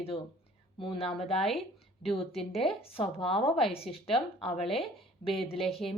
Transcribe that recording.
മൂന്നാമതായി രൂത്തിന്റെ സ്വഭാവ വൈശിഷ്ട്യം അവളെ ബേത്ലഹേമിൽ.